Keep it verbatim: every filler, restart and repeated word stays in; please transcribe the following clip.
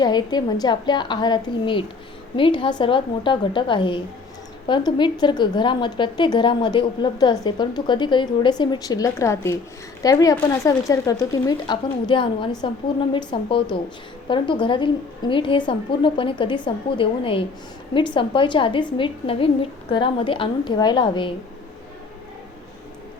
आहे ते म्हणजे आपल्या आहारातील मीठ. मीठ हा सर्वात मोठा घटक आहे. परंतु मीठ जर घरामध्ये प्रत्येक घरामध्ये उपलब्ध असते, परंतु कधी कधी थोडेसे मीठ शिल्लक राहते. त्यावेळी आपण असा विचार करतो की मीठ आपण उद्या आणू आणि संपूर्ण मीठ संपवतो. परंतु घरातील मीठ हे संपूर्णपणे कधीच संपू देऊ नये. मीठ संपायच्या आधीच मीठ नवीन मीठ घरामध्ये आणून ठेवायला हवे.